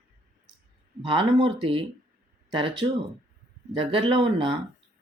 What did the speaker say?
భానుమూర్తి తరచూ దగ్గరలో ఉన్న.